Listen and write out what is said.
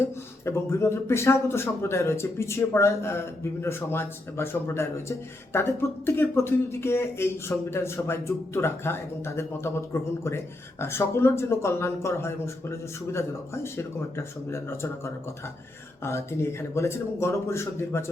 এবং বিভিন্ন ধরনের পেশাগত সম্প্রদায় রয়েছে, পিছিয়ে পড়া বিভিন্ন সমাজ বা সম্প্রদায় রয়েছে, তাদের প্রত্যেকের প্রতিনিধিকে এই সংবিধান সভায় যুক্ত রাখা এবং তাদের মতামত গ্রহণ করে সকলের জন্য কল্যাণকর হয় এবং সকলের জন্য সুবিধাজনক হয় সেরকম একটা সংবিধান রচনা করার কথা তিনি এখানে বলেছেন। এবং গণপরিষদ নির্বাচন।